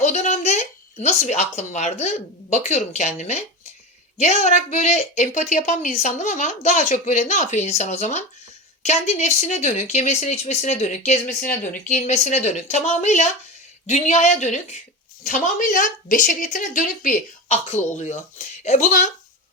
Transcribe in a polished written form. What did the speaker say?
O dönemde nasıl bir aklım vardı? Bakıyorum kendime. Genel olarak böyle empati yapan bir insandım ama daha çok böyle ne yapıyor insan o zaman? Kendi nefsine dönük, yemesine içmesine dönük, gezmesine dönük, giyinmesine dönük, tamamıyla dünyaya dönük, tamamıyla beşeriyetine dönük bir aklı oluyor. Buna